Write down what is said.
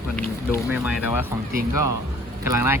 มันดูไม่ไหม้แต่ว่าของจริงก็กำลังน่า